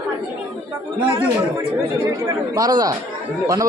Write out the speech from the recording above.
பாரதா பண்ண.